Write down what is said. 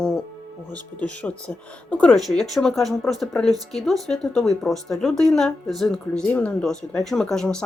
Господи, що це? Ну, коротше, якщо ми кажемо просто про людський досвід, то ви просто людина з інклюзивним досвідом. Якщо ми кажемо саме